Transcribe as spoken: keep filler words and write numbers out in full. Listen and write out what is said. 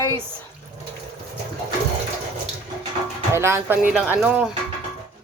Guys. Kailangan pa nilang ano,